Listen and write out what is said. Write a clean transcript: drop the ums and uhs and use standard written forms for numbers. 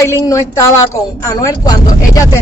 Yailin no estaba con Anuel cuando ella tenía